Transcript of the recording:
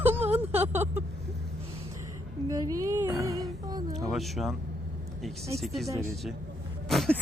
Anam. Garip anam. Hava şu an eksi 8 -5. derece.